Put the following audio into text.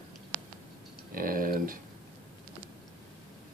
And